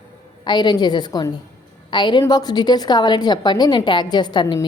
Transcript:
Iron చేసేసుకోండి. Iron box details కావాలంటే చెప్పండి, నేను ట్యాగ్ చేస్తాను.